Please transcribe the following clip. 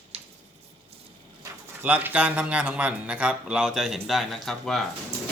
หลักการทำงานของมันนะครับ เราจะเห็นได้นะครับว่า